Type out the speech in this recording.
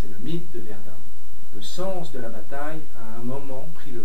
C'est le mythe de Verdun. Le sens de la bataille a à un moment pris le